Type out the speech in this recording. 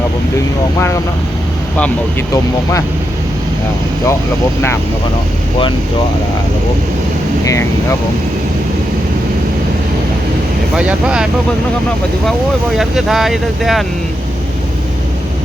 ครับผมดึงออกมานะครับเนาะ ปั๊มเอาขี้ตมออกมา เจาะระบบน้ำเนาะครับเนาะควรเจาะระบบ แห้งครับผม เดี๋ยวประหยัดพระอ่านมาเบิ่งนะครับเนาะปฏิว่าโอ้ยประหยัดคือไทยตั้งแต่อัน